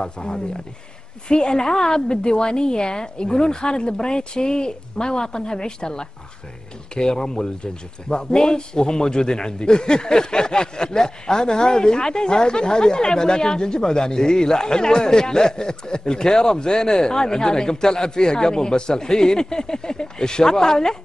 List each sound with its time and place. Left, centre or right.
0.0 s a man's voice: left